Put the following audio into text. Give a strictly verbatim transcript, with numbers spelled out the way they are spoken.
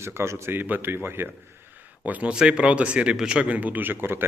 Кажу, цієї битої ваги. Ось, ну цей, правда, сірий бичок, він був дуже коротенький.